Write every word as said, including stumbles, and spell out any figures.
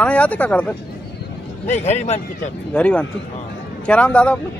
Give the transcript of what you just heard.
आते क्या करते? नहीं, घर ही बांध के चल। घर ही बांधती। क्या नाम दादा अपना?